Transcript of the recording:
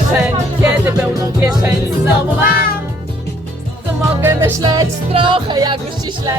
Kiedy pełną kieszeń znowu mam, to mogę myśleć trochę jakby ściśle.